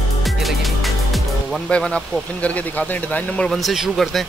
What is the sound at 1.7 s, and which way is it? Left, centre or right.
Speech, centre.